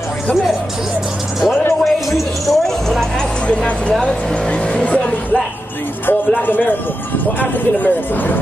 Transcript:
Come here. One of the ways we destroy it, when I ask you your nationality, you tell me black or black American or African American.